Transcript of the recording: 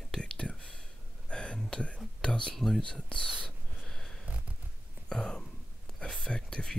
Addictive, and it does lose its effect if you.